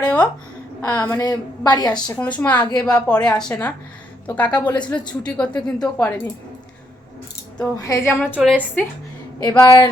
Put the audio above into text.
ও মানে বাড়ি আসছে, কোনো সময় আগে বা পরে আসে না। তো কাকা বলেছিল ছুটি করতে, কিন্তু ও করেনি। তো এই যে আমরা চলে এসেছি এবার।